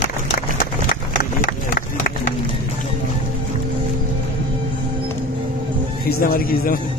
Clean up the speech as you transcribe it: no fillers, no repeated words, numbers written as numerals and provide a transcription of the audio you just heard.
खींचना मारी, खींचना।